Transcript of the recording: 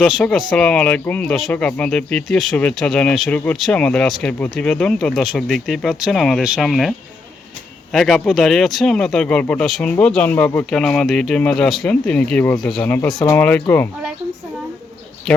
দর্শক আসসালামু আলাইকুম। দর্শক আপনাদের প্রীতি ও শুভেচ্ছা জানিয়ে শুরু করছি আমাদের আজকের প্রতিবেদন। তো দর্শক দেখতেই পাচ্ছেন আমাদের সামনে এক আপু দাঁড়িয়ে আছে, আমরা তার গল্পটা শুনবো, জানবো আপু কেন আমাদের ইউটিউবের মাঝে আসলেন, তিনি কি বলতে চান। আপু আসসালামু আলাইকুম। ওয়ালাইকুম সালাম।